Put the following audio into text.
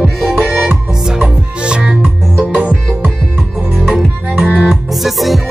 Salvation. Sisi.